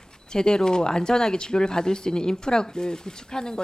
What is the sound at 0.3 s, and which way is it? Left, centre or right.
Speech, centre.